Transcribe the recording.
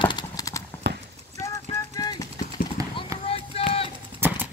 Shutter 50! On the right side!